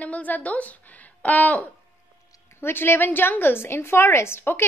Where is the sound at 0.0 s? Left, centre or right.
Left.